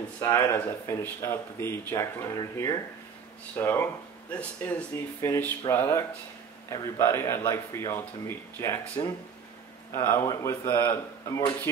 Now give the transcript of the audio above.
Inside as I finished up the jack-o'-lantern here. So this is the finished product. Everybody, I'd like for y'all to meet Jaxyn. I went with a more